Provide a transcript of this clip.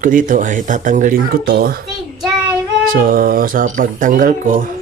Ko dito ay tatanggalin ko to. So sa pagtanggal ko,